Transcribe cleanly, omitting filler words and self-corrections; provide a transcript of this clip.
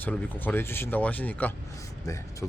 저를 믿고 거래해 주신다고 하시니까 네, 저도.